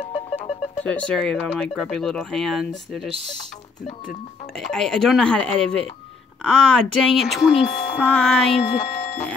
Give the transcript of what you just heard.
So sorry about my grubby little hands. They're just... I don't know how to edit it. Ah, dang it, 25.